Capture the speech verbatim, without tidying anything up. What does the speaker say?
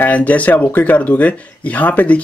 And जैसे आप okay कर दोगे, यहाँ पे देखिए।